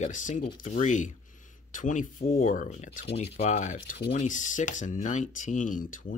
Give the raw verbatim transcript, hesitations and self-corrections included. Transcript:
Got a single three, twenty-four, we got twenty-five, twenty-six, and nineteen, twenty.